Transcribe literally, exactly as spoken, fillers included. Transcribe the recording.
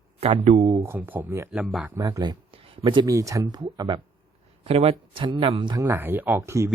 การดูของผมเนี่ยลำบากมากเลย มันจะมีชั้นผู้แบบ เขาเรียกว่าชั้นนำทั้งหลายออกที